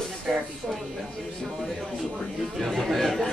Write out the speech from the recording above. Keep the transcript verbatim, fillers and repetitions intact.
Garbage.